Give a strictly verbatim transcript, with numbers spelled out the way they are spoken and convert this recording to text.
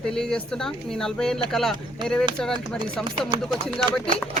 తెలియజేస్తున్నా. మీ నలభై ఏళ్ళ కల నెరవేర్చడానికి మరి ఈ సంస్థ ముందుకొచ్చింది కాబట్టి.